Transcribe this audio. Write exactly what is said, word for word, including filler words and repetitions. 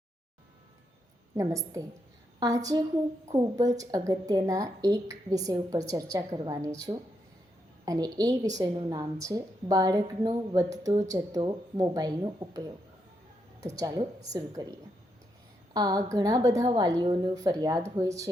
નમસ્તે. આજે હું ખૂબ જ અગત્યના એક વિષય ઉપર ચર્ચા કરવાની છું અને એ વિષયનું નામ છે બાળકનો વધતો જતો મોબાઈલનો ઉપયોગ. તો ચાલો શરૂ કરીએ. આ ઘણા બધા વાલીઓની ફરિયાદ હોય છે.